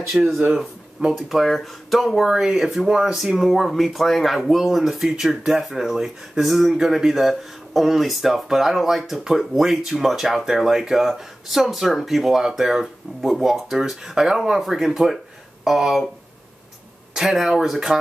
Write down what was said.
Matches of multiplayer. Don't worry, if you want to see more of me playing, I will in the future, definitely. This isn't going to be the only stuff, but I don't like to put way too much out there, like some certain people out there with walkthroughs. Like, I don't want to freaking put 10 hours of content.